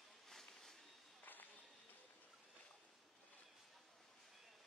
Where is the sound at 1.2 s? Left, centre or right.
Left.